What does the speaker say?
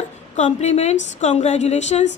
Compliments, congratulations.